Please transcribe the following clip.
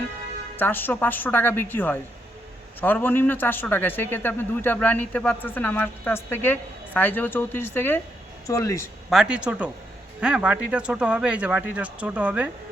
400-500 টাকা বিক্রি হয়, সর্বনিম্ন 400 টাকা। সেক্ষেত্রে আপনি দুইটা ব্রা নিতে পারতেছেন আমার কাছ থেকে। সাইজ হবে 34 থেকে 40, বাটি ছোট। হ্যাঁ, বাটিটা ছোট হবে, এই যে বাটিটা ছোট হবে।